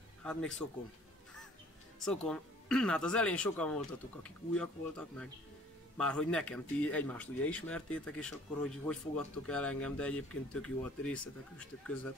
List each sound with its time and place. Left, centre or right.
0.2 s speech: centre
2.0 s speech: centre